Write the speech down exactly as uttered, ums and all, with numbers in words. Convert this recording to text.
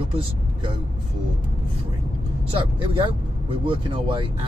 Uppers go for free. So here we go. We're working our way out.